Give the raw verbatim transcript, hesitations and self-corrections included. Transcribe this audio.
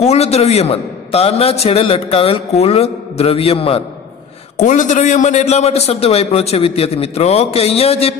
કુલ દ્રવ્યમાન, તારના છેડે લટકાવેલ કુલ દ્રવ્યમાન. કુલ દ્રવ્યમાન એટલા માટે શબ્દ વાપર્યો છે, વિદ્યાર્થી મિત્રો, કે અહીંયા જે